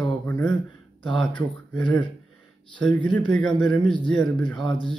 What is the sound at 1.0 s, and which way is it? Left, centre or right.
Speech, left.